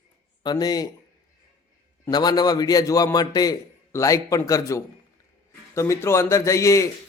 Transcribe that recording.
અને નવા નવા વિડીયા જોવા માટે લાઈક પણ કરજો. તો મિત્રો, અંદર જઈએ.